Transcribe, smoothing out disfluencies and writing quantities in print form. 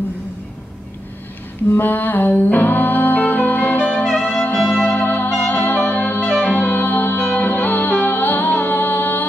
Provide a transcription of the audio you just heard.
My life.